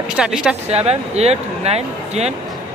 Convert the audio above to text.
Start start. 7 8 9 10।